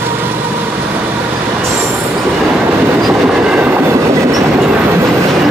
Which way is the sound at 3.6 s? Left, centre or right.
Right.